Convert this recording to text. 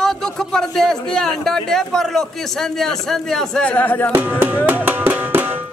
دکھ پردیس دے ہن ڈاڈھے، پر لوکی سہندیاں سہندیاں سہہ جاندے۔